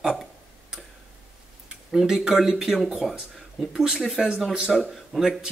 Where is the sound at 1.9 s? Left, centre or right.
Centre.